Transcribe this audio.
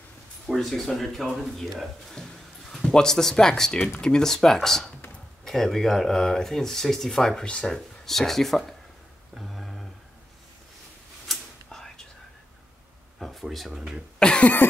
4600 Kelvin? Yeah. What's the specs, dude? Give me the specs. Okay, we got, I think it's 65%. 65? Oh, I just had it. Oh, 4700.